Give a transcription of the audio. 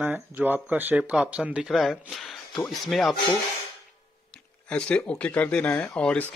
है। जो आपका शेप का ऑप्शन दिख रहा है तो इसमें आपको ऐसे ओके कर देना है और इसके।